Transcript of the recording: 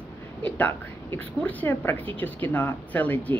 Итак, экскурсия практически на целый день.